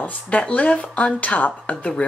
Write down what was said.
That live on top of the river.